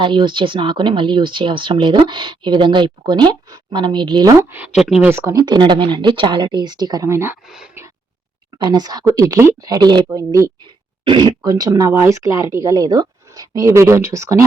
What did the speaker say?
Use చేసిన ఆకుని మళ్ళీ యూజ్ చేయవసరం లేదు. ఈ విధంగా ఇప్పుకొని మనం ఇడ్లీలో చట్నీ వేసుకొని తినడమేనండి. చాలా టేస్టీకరమైన పనసాకు ఇడ్లీ రెడీ అయిపోయింది. కొంచెం నా వాయిస్ క్లారిటీగా లేదు, మీరు వీడియోని చూసుకొని.